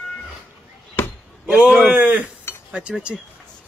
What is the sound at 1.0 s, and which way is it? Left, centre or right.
Chop, left.